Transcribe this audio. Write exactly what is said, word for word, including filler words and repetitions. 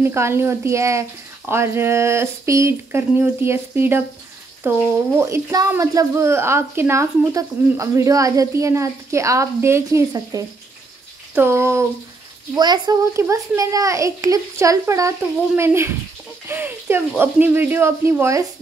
निकालनी होती है और स्पीड करनी होती है, स्पीड अप, तो वो इतना मतलब आपके नाक मुंह तक वीडियो आ जाती है ना कि आप देख नहीं सकते। तो वो ऐसा हुआ कि बस मेरा एक क्लिप चल पड़ा, तो वो मैंने जब अपनी वीडियो अपनी वॉइस।